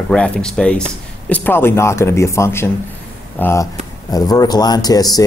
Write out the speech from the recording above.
Graphing space. It's probably not going to be a function. The vertical line test said